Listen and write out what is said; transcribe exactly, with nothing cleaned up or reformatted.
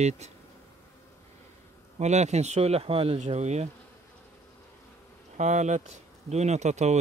ولكن سوء الأحوال الجوية حالت دون تطور.